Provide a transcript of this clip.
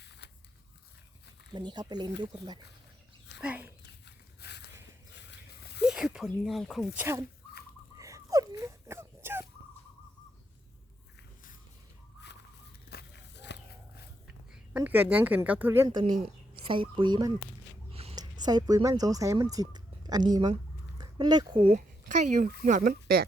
วันนี้เขาไปเล่นอยู่บนบัด ไป นี่คือผลงานของฉัน ผลงานของฉัน มันเกิดหยังขึ้นกับทุเรียนตัวนี้ ใส่ปุ๋ยมัน ใส่ปุ๋ยมันสงสัยมันสิอันนี้มั้ง มันเลยขูไข่อยู่หยอดมันแตก